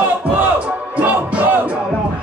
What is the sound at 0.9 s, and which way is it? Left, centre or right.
Music, right.